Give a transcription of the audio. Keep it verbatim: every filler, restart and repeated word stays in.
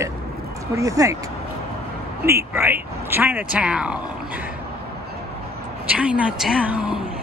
What do you think? Neat, right? Chinatown. Chinatown.